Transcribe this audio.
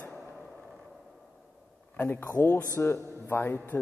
Eine große, weite